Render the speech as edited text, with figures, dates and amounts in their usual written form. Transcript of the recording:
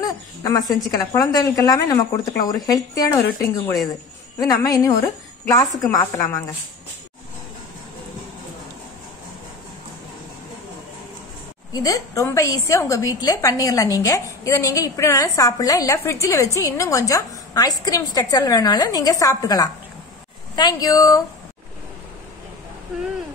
நம்ம செஞ்சுக்கலாம். குழந்தைகளுக்கு எல்லாமே நம்ம கொடுத்துக்கலாம். ஒரு ஹெல்த்தியான ஒரு ட்ரிங்கும் கூட இது. இது நம்ம இன்னும் ஒரு கிளாஸுக்கு மாத்தலாமாங்க. இது ரொம்ப ஈஸியா உங்க வீட்டுல பண்ணிடலாம். நீங்க இதை நீங்க இப்படி வேணாலும் சாப்பிடலாம், இல்ல ஃப்ரிட்ஜில் வச்சு இன்னும் கொஞ்சம் ஐஸ்கிரீம் ஸ்ட்ரக்சர்ல வேணாலும் நீங்க சாப்பிட்டுக்கலாம். Thank you.